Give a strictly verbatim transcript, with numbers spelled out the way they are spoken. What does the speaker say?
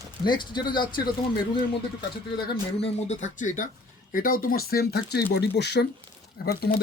Next যেটা যাচ্ছে, এটা তোমার মেরুনের মধ্যে, একটু কাছে থেকে দেখেন, মেরুনের মধ্যে থাকছে এটা। এটাও তোমার সেম থাকছে এই বডি পোর্শন। এবার তোমাদের।